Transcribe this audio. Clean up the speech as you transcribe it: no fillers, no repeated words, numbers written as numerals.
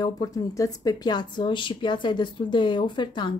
Oportunități pe piață și piața e destul de ofertantă.